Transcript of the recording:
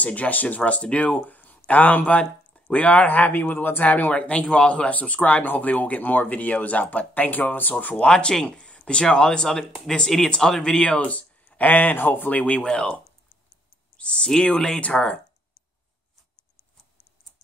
Suggestions for us to do. But we are happy with what's happening. Thank you all who have subscribed, and hopefully we'll get more videos out. But thank you all so much for watching. Be sure all this idiot's other videos, and hopefully we will. See you later.